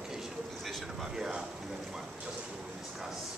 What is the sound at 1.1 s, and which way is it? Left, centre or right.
Speech, centre.